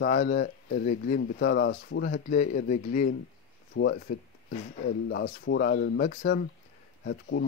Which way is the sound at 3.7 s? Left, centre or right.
Left.